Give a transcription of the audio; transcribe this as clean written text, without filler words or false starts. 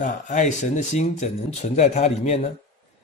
那爱神的心怎能存在他里面呢？